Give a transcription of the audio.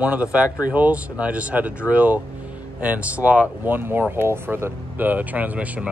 One of the factory holes, and I just had to drill and slot one more hole for the transmission mount.